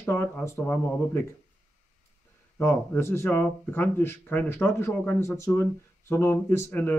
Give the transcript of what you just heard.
Staat aus der Weimarer Republik. Ja, das ist ja bekanntlich keine staatliche Organisation, sondern ist eine